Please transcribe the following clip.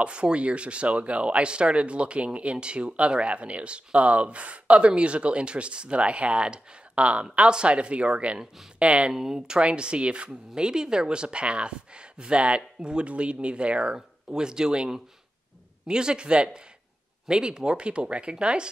4 years or so ago, I started looking into other avenues of other musical interests that I had outside of the organ and trying to see if maybe there was a path that would lead me there with doing music that maybe more people recognize.